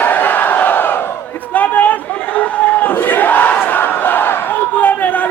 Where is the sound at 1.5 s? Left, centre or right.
Left.